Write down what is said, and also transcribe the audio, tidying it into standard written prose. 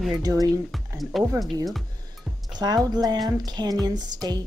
We're doing an overview, Cloudland Canyon State